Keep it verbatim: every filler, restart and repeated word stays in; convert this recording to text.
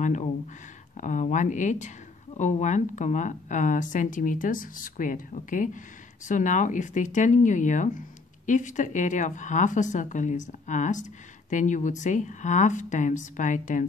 oh, uh, one eight oh one comma uh, centimeters squared. Okay, so now if they're telling you here, if the area of half a circle is asked, then you would say half times pi times.